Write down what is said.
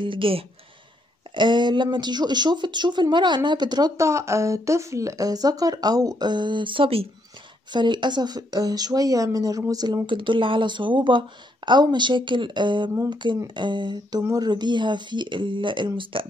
الجاه. لما تشوف المرأة أنها بترضع طفل ذكر أو صبي، فللأسف شوية من الرموز اللي ممكن تدل على صعوبة أو مشاكل ممكن تمر بيها في المستقبل.